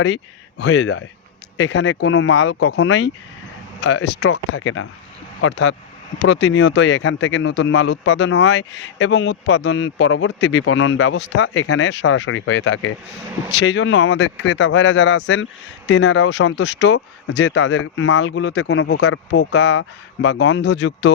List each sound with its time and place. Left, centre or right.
0.6 s speech: left